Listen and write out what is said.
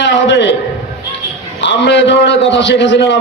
হবে। আমরা এ ধরনের কথা শেখ হাসিনার।